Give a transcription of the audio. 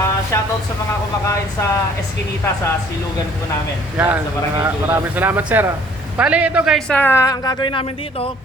Shoutout sa mga kumakain sa Eskinita sa Silugan po namin. Yan, sa Barangay Dulo. Maraming salamat, sir. Bale, ito guys, ang gagawin namin dito,